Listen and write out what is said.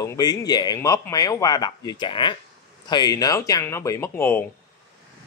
Biến dạng, móp méo, va đập gì cả. Thì nếu chăng nó bị mất nguồn.